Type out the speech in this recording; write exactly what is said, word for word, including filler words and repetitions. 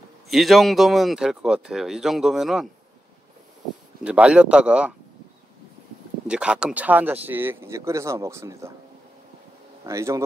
이 정도면 될 것 같아요. 이 정도면은 이제 말렸다가 이제 가끔 차 한 잔씩 이제 끓여서 먹습니다. 이 정도.